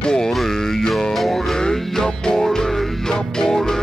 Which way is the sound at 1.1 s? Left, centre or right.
Centre.